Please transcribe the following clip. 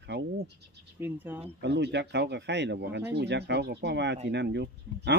เขา ดินซอ คันรู้จักเขาก็ไข่แล้วบ่ คันรู้จักเขาก็เพราะว่าสินั่นอยู่ เอ้า